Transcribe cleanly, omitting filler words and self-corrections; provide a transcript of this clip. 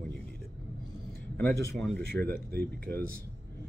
When you need it. And I just wanted to share that today because